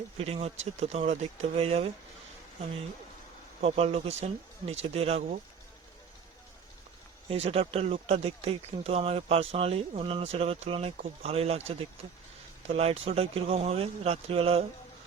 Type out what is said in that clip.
Fitting হচ্ছে, তো তোমরা দেখতে পেয়ে যাবে। আমি প্রপার লোকেশন নিচে দিয়ে রাখবো। এই সেট আপটার লুকটা দেখতে কিন্তু আমাকে পার্সোনালি অন্যান্য সেট আপের তুলনায় খুব ভালোই লাগছে দেখতে। তো লাইট শোটা কীরকম হবে রাত্রিবেলা।